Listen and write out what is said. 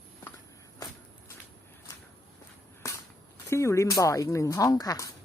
ที่อยู่ริมบ่ออีกหนึ่งห้องค่ะ